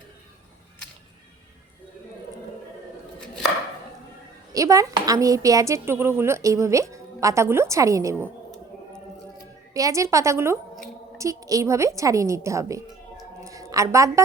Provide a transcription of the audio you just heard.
এবার আমি এই পেঁয়াজের টুকরোগুলো এইভাবে পাতাগুলো ছাড়িয়ে নেব। পেঁয়াজের পাতাগুলো ঠিক এইভাবে ছাড়িয়ে নিতে হবে। আর বাদ।